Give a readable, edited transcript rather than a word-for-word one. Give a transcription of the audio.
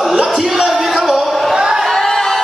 ลัทธิเลิศวิทย์ครับผม